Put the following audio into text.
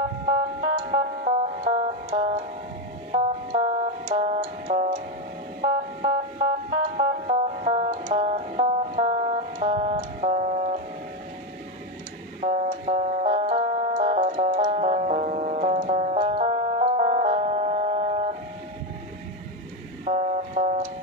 (no speech)